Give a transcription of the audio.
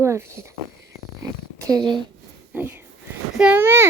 합시다. 하트를. 그러면.